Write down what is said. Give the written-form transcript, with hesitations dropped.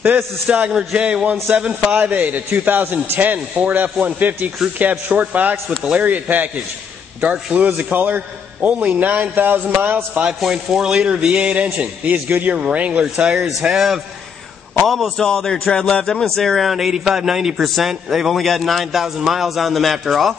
This is stock number J1758, a 2010 Ford F-150 Crew Cab Short Box with the Lariat package. Dark blue is the color, only 9,000 miles, 5.4 liter V8 engine. These Goodyear Wrangler tires have almost all their tread left. I'm going to say around 85-90%. They've only got 9,000 miles on them after all.